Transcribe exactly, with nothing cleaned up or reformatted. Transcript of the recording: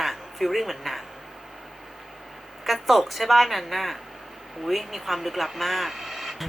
หนัง feeling เหมือนหนัง กระจกใช่บ้านนั้นน่ะ อุ้ยมีความลึกลับมาก